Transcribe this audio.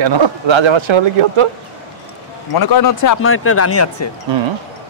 কেন রাজা বাদশা হলে কি হতো? মনে করেন হচ্ছে আপনার একটা রানী আছে।